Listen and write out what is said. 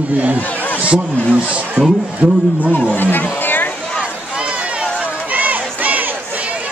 The Spartans, they'll be 3rd and long.